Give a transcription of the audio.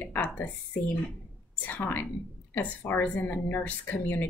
At the same time, as far as in the nurse community.